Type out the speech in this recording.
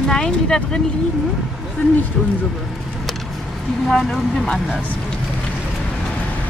Nein, die da drin liegen, sind nicht unsere. Die gehören irgendwem anders.